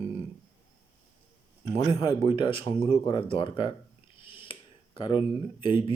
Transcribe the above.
মনে হয় বইটা সংগ্রহ করার দরকার, কারণ এই।